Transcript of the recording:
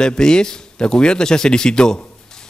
La EP10, la cubierta ya se licitó.